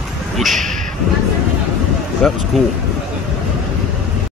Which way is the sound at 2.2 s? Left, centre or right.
Centre.